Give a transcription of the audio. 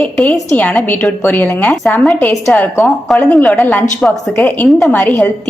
டேஸ்டியான பீட்ரூட் பொரியலுங்க. செம்ம டேஸ்டா இருக்கும். குழந்தைங்களோட லஞ்ச் பாக்ஸுக்கு இந்த மாதிரி ஹெல்த்தி.